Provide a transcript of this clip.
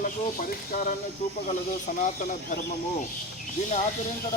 పరిష్కారాన్ని చూపగలదు సనాతన ధర్మము. దీన్ని ఆచరించడం.